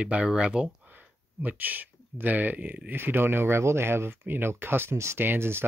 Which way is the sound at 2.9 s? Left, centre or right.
Right.